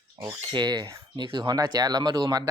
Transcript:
โอเค นี่คือ Honda Jazz แล้วมาดู Mazda.